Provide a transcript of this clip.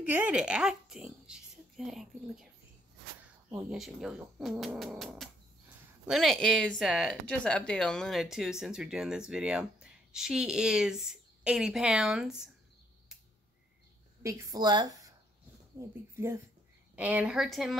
Good at acting. She's so good at acting. Look at her face. Oh, yes, yo, yo. Luna is, just an update on Luna, too, since we're doing this video. She is 80 pounds. Big fluff. Yeah, big fluff. And her 10